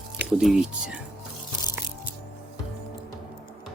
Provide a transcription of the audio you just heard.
Подивіться.